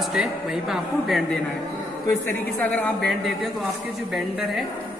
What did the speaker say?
है वहीं पर आपको बैंड देना है। तो इस तरीके से अगर आप बैंड देते हैं तो आपके जो बैंडर है।